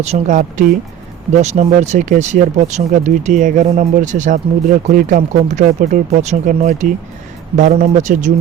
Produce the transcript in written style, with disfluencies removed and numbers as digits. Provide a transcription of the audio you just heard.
সংখ্যা 8টি। 10 নম্বর হচ্ছে ক্যাশিয়ার, পদ সংখ্যা 2টি। 11 নম্বর হচ্ছে সাত মুদ্রাক্ষরিক cum computer operator, পদ সংখ্যা 9টি। 12 নম্বর হচ্ছে।